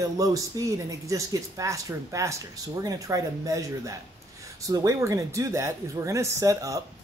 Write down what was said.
Low speed and it just gets faster and faster. So we're going to try to measure that. So the way we're going to do that is we're going to set up.